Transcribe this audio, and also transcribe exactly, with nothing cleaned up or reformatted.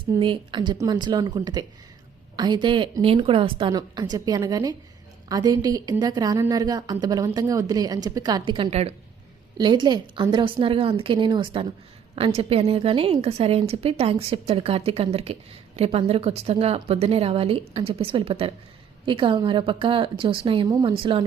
అని చెప్పి మనసులో అనుకుంటుంది. అయితే నేను కూడా వస్తాను అని చెప్పి అనగానే, అదేంటి ఇందాక రానన్నారుగా, అంత బలవంతంగా వద్దులే అని చెప్పి కార్తీక్ అంటాడు. లేదులే అందరూ వస్తున్నారుగా అందుకే నేను వస్తాను అని చెప్పి అనగానే ఇంకా సరే అని చెప్పి thanks చెప్తాడు కార్తీక్ అందరికీ. రేపు అందరూ ఖచ్చితంగా పొద్దునే రావాలి అని చెప్పేసి వెళ్ళిపోతారు. ఇక మరోపక్క జ్యోత్స్న ఏమో మనసులో.